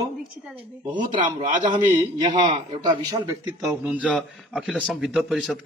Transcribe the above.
दीक्षिता देवी। बहुत राम्रो। आज हामी यहाँ एउटा विशाल व्यक्तित्व हुनुहुन्छ अखिल असम विद्वत परिषद।